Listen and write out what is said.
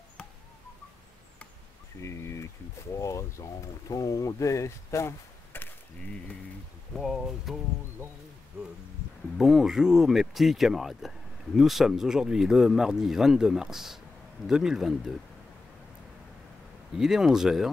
Si tu crois en ton destin, si tu crois au lendemain. Bonjour mes petits camarades. Nous sommes aujourd'hui le mardi 22 mars 2022. Il est 11h.